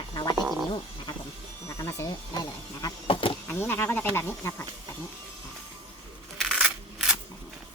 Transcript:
เราวัดได้กี่นิ้วนะครับผมเราก็มาซื้อได้เลยนะครับ อันนี้นะครับก็จะเป็นแบบนี้นะพอร์ตแบบนี้